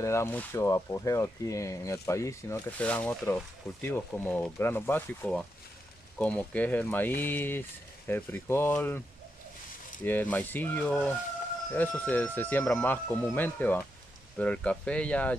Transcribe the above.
Le da mucho apogeo aquí en el país, sino que se dan otros cultivos como granos básicos, ¿va? Como que es el maíz, el frijol y el maicillo. Eso se siembra más comúnmente, ¿va? Pero el café ya